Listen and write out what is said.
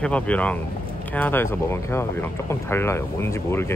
케밥이랑 캐나다에서 먹은 케밥이랑 조금 달라요. 뭔지 모르겠.